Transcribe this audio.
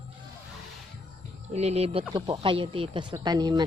Ililibot ko po kayo dito sa taniman.